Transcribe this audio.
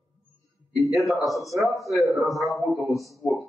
И эта ассоциация разработала свод